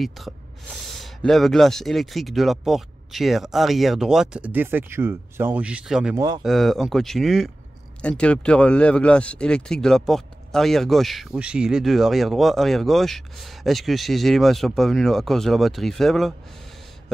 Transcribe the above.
Vitre. Lève-glace électrique de la portière arrière droite défectueux. C'est enregistré en mémoire. On continue. Interrupteur lève-glace électrique de la porte arrière gauche aussi, les deux, arrière droit, arrière gauche. Est-ce que ces éléments ne sont pas venus à cause de la batterie faible?